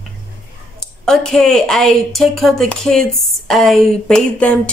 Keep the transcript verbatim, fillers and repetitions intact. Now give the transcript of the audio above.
Okay, I take care of the kids, I bathe them.